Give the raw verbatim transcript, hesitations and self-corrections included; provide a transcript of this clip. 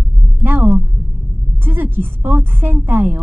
なお、都筑スポーツセンターへ。